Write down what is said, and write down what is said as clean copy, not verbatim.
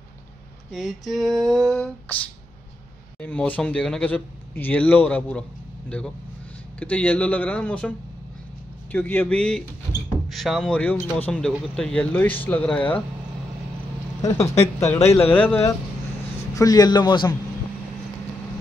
मौसम देखना कैसे येलो हो रहा है पूरा, देखो कितना येलो लग रहा है ना मौसम, क्योंकि अभी शाम हो रही है। मौसम देखो कितना येलोइश लग रहा है यार। अरे भाई तगड़ा ही लग रहा है तो यार, फुल येलो मौसम।